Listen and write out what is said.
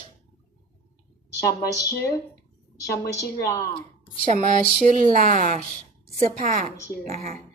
Çamaşır Çamaşırlar Çamaşırlar เสื้อผ้านะคะ